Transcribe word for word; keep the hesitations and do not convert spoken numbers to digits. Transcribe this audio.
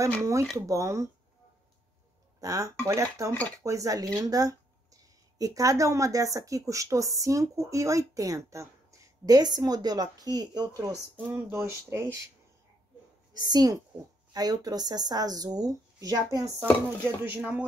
É muito bom, tá? Olha a tampa, que coisa linda. E cada uma dessa aqui custou cinco e oitenta. Desse modelo aqui, eu trouxe um, dois, três, cinco. Aí eu trouxe essa azul, já pensando no Dia dos Namorados.